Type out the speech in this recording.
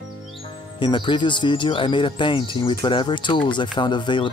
In my previous video, I made a painting with whatever tools I found available.